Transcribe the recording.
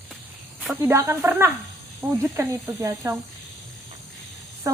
Kau tidak akan pernah mewujudkan itu, Ki Acong.